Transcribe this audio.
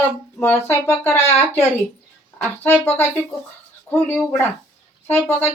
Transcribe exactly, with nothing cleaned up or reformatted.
म- स्वयंपाक करा आचारी, स्वयंपाकाची खोली उघडा, स्वयंपाकाची.